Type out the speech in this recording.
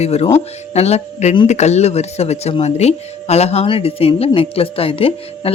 வரும். நல்லா ரெண்டு கல் வரிசை வச்ச மாதிரி அழகான டிசைனில் நெக்லஸ் தான் இது.